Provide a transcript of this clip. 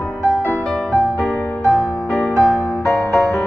(no speech)